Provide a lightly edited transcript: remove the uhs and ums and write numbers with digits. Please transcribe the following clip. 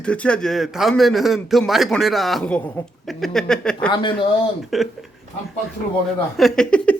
더 쳐야지. 다음에는 더 많이 보내라 하고. 다음에는 한 박스를 보내라.